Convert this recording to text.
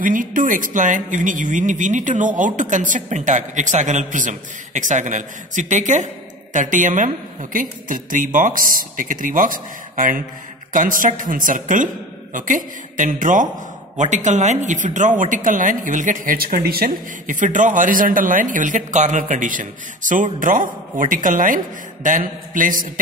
We need to explain, we need to know how to construct hexagonal prism. Hexagonal. See, take a 30 mm, okay, three box, take a three box and construct one circle, okay, then draw vertical line. If you draw vertical line, you will get edge condition. If you draw horizontal line, you will get corner condition. So draw vertical line, then place,